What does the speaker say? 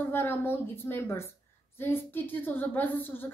Among its members. The Institute of the Brothers of the